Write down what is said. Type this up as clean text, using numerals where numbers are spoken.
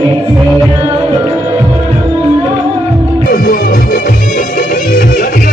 గట్టిగా.